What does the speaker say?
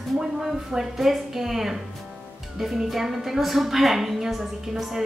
Muy muy fuertes que definitivamente no son para niños, así que no se